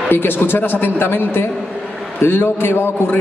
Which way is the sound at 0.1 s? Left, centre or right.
Left.